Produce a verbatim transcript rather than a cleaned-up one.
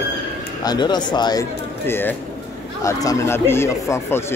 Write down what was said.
And the other side here at Terminal B of Frankfurt.